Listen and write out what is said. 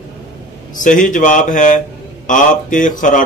सही जवाब है आपके।